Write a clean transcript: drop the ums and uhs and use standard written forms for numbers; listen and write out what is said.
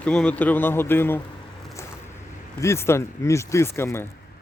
км на годину. Відстань між дисками.